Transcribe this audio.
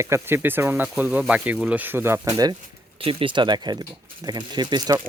একটা থ্রি পিসের ওড়না খুলবো, বাকিগুলো শুধু আপনাদের থ্রি পিসটা দেখাই দিব। দেখেন থ্রি পিসটার।